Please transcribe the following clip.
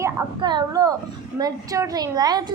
அக்கா எவ்வளோ metro train வேகத்தில்.